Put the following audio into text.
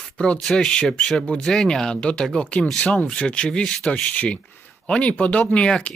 W procesie przebudzenia do tego, kim są w rzeczywistości. Oni, podobnie jak